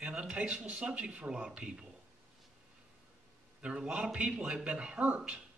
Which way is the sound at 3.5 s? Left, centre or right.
Centre.